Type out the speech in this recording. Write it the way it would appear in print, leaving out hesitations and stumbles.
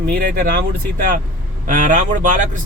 మీరైతే రాముడు సీత, రాముడు బాలకృష్ణ.